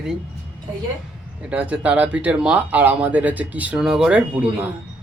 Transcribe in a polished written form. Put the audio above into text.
এটা হচ্ছে তারাপীঠের মা, আর আমাদের হচ্ছে কৃষ্ণনগরের বুড়িমা।